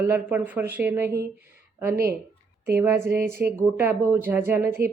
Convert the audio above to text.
Colour પણ ફરશે નહીં અને તેવા જ રહે છે. ગોટા બહુ ઝાઝા નથી.